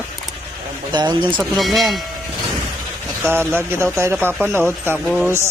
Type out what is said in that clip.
Dahil dyan sa tunog na yan. At lagi daw tayo napapanood tapos.